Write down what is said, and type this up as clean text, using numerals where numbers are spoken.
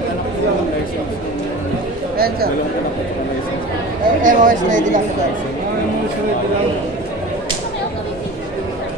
Ayan, sir. MOS ready lang, sir. MOS ready lang.